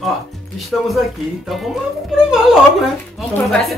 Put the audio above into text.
Ó, estamos aqui, então vamos lá, vamos provar logo, né? Vamos provar esse.